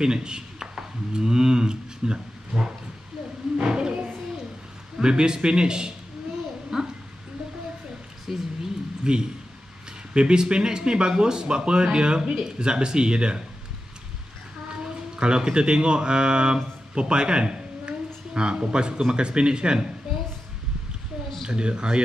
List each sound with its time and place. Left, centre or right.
0.0 s speech: centre
3.5 s roaring cats: right
5.0 s speech: centre
6.7 s dog: centre
8.3 s speech: centre
9.1 s speech: centre
14.7 s speech: right
21.5 s speech: right